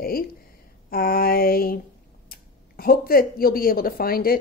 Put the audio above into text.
I hope that you'll be able to find it.